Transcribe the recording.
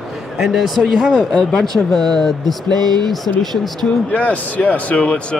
And so you have a bunch of display solutions too? Yes, yeah. So let's